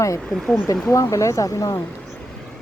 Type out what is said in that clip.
เป็นพุ่มเป็นพวงไปเลยจ้ะพี่น้อง